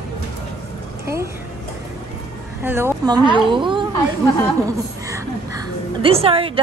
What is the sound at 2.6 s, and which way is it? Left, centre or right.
A woman's voice, centre.